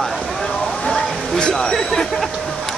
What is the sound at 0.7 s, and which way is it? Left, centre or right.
Speech, centre.